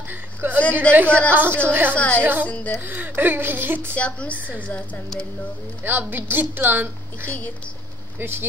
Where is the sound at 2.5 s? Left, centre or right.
Centre.